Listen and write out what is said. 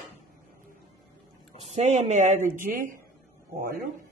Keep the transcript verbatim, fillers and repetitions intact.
cem mililitros de óleo.